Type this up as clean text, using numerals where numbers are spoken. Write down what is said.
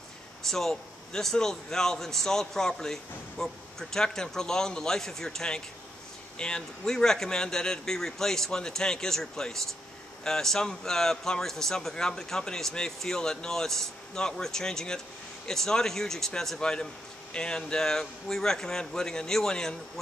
So this little valve installed properly will protect and prolong the life of your tank, and we recommend that it be replaced when the tank is replaced. Some plumbers and some companies may feel that no, it's not worth changing it. It's not a huge expensive item, and we recommend putting a new one in.